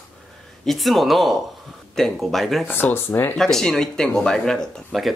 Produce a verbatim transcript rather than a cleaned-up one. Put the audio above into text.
いつものいってんごばいぐらいかな。そうですね。タクシーのいってんごばいぐらいだった。まあ、今日。